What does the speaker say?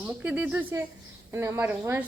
મૂકી દીધું છે અને અમારો વંશ.